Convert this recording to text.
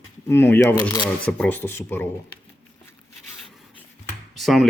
Ну, я вважаю, це просто суперово. Сам.